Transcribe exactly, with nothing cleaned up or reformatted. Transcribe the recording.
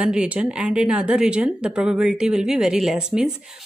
Region and in other region the probability will be very less, means.